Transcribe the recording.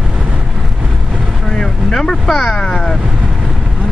Number 5.